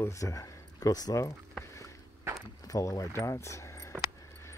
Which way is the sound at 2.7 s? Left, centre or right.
Left.